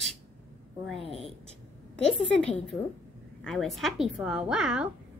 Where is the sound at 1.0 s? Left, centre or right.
Left.